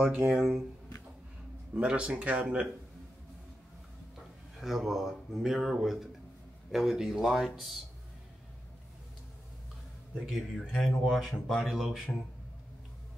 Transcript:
Plug-in medicine cabinet. Have a mirror with LED lights. They give you hand wash and body lotion.